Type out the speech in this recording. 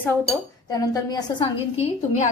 होतो. त्यानंतर मी असं सांगेन की तुम्ही.